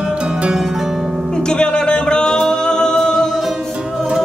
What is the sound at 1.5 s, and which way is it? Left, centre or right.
Music, centre.